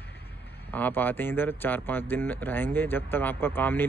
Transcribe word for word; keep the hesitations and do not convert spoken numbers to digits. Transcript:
आप आते हैं इधर चार पाँच दिन रहेंगे, जब तक आपका काम नहीं।